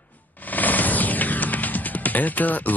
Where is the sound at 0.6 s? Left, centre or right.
Left.